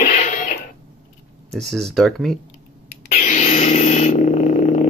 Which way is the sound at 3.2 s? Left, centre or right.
Left.